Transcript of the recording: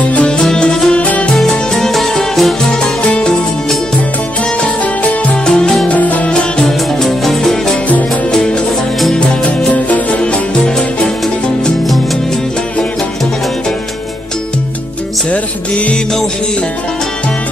سارح ديما وحيد.